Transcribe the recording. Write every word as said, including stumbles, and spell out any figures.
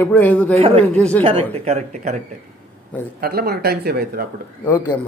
ఎప్పుడో ఏదో టైంలో నేను చేసి correct correct correct అది. అట్లా మనకు టైం సేవ్ అవుతుంది అప్పుడు. ఓకే అమ్మా.